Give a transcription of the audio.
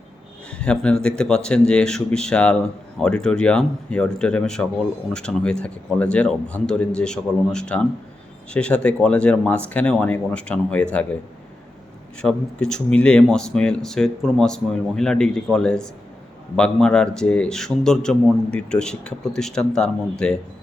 আপনারা দেখতে পাচ্ছেন যে সুবিশাল অডিটোরিয়াম। এই অডিটোরিয়ামে সকল অনুষ্ঠান হয়ে থাকে, কলেজের অভ্যন্তরীণ যে সকল অনুষ্ঠান, সে সাথে কলেজের মাঝখানেও অনেক অনুষ্ঠান হয়ে থাকে। সব কিছু মিলে মচমইল সৈয়দপুর মচমইল মহিলা ডিগ্রি কলেজ বাগমারার যে সৌন্দর্যমণ্ডিত শিক্ষা প্রতিষ্ঠান, তার মধ্যে।